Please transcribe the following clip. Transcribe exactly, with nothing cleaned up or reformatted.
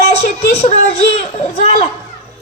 सोळाशे तीस रोजी झाला.